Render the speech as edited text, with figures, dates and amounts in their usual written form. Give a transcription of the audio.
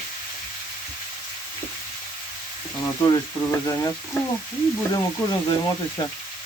Анатолійович привезе м'яско і будемо кожен займатися.